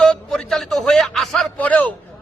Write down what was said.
পরিচালিত হয়ে আসার পরেও।